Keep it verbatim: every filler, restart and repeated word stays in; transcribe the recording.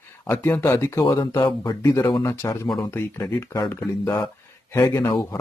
ಅತ್ಯಂತ ಅಧಿಕವಾದಂತಹ ಬಡ್ಡಿ ದರವನ್ನ ಚಾರ್ಜ್ ಮಾಡುವಂತಹ ಈ ಕ್ರೆಡಿಟ್ ಕಾರ್ಡ್ಗಳಿಂದ ಹೇಗೆ ನಾವು ಹೊರ.